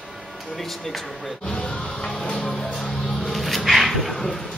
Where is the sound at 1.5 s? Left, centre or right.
Left.